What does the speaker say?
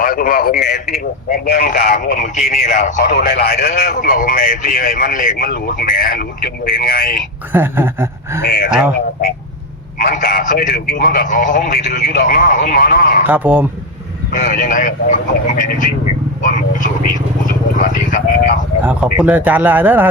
ขอให้คุณพ่อคุณแม่ที่ผมเบิ่งกะงวดเมื่อกี้นี่แหละ ขอโทษหลายๆ เด้อ คุณพ่อคุณแม่ที่ เอ้ย มันเลขมันหลุดแหม หลุดจนบ่เห็นไง เออ แต่ว่ามันกะเคยถืกอยู่ มันกะขอคงสิถืกอยู่ดอกเนาะ คุณหมอเนาะ ครับผม เออ จังไดก็ขอให้คุณพ่อคุณแม่ที่คนโชคดีทุกผู้ทุกคน สวัสดีครับ ขอบคุณอาจารย์หลายเด้อนะครั